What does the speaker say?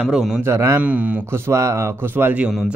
हाम्रो हुनुहुन्छ राम खुसवालजी हुनुहुन्छ।